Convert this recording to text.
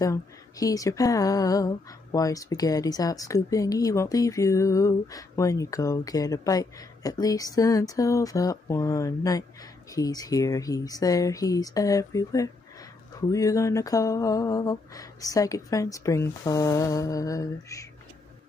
Down, he's your pal. While your spaghetti's out scooping, he won't leave you when you go get a bite, at least until that one night. He's here, he's there, he's everywhere. Who you gonna call? Psychic Friend Spring Plush.